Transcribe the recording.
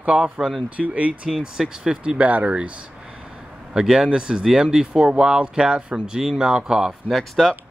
Malkoff running two 18650 batteries. Again, this is the MD4 Wildcat from Gene Malkoff. Next up,